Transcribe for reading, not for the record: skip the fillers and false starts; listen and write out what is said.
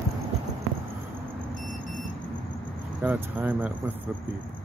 Gotta time it with the beep.